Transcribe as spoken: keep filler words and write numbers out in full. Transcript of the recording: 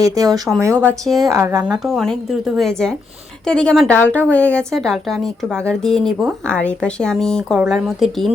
এতে সময়ও বাঁচে আর রান্নাটাও অনেক দ্রুত হয়ে যায়। তো এদিকে আমার ডালটা হয়ে গেছে, ডালটা আমি একটু বাগার দিয়ে নিব। আর এই পাশে আমি করলার মধ্যে ডিম।